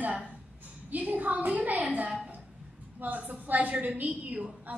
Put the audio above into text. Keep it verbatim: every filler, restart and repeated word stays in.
You can call me Amanda. Well, it's a pleasure to meet you.